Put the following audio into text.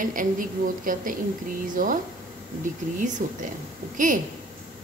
And the growth क्या होता है, इंक्रीज और डिक्रीज होते हैं। ओके।